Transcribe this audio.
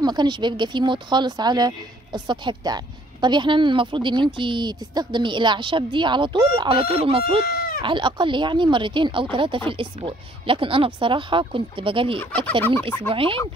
ما كانش بيبقى فيه موت خالص على السطح بتاعي. طب يا حنان المفروض ان انت تستخدمي الأعشاب دي على طول على طول، المفروض على الأقل يعني مرتين أو 3 في الأسبوع، لكن أنا بصراحة كنت بقالي أكتر من أسبوعين.